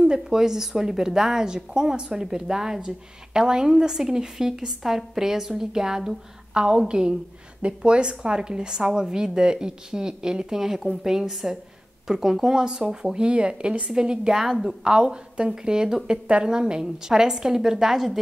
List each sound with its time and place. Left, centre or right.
0.1 s a woman's voice: centre
14.3 s a woman's voice: centre